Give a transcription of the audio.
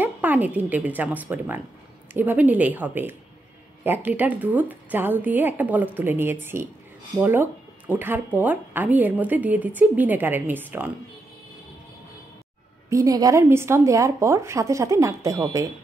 পানি 3 টেবিল চামচ পরিমাণ। এভাবে নিলেই হবে। 1 লিটার দুধ জাল দিয়ে একটা বলক তুলে নিয়েছি। বলক ওঠার পর আমি এর মধ্যে দিয়ে দিচ্ছি ভিনেগারের মিশ্রণ। ভিনেগারের মিশ্রণ দেওয়ার পর সাথে সাথে নাড়তে হবে।